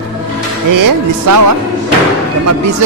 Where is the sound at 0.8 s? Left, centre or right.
Right.